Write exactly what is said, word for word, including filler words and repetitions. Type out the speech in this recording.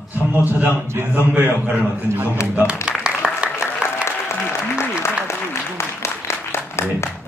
참모차장 민성배 역할을 맡은 유성구입니다. 예.